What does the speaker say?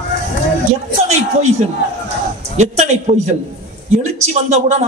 எத்தனை பொய்கள், எத்தனை பொய்கள். எழுச்சி வந்தவுடன்.